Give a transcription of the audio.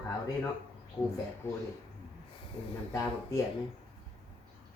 ขาวเด้เนาะคู่แฝดคู่นี่ เออน้ำตาบักเตี้ยไหม